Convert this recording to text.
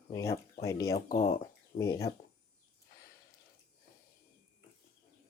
นี่ครับไข่เดียวก็มีครับ